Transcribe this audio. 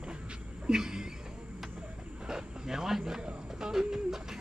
Now I.